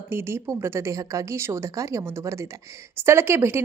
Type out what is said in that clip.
ಪತ್ನಿ ದೀಪು ಮೃತದೇಹಕ್ಕಾಗಿ ಶೋಧ ಕಾರ್ಯ ಮುಂದುವರೆದಿದೆ. ಸ್ಥಳಕ್ಕೆ ಭೇಟಿ.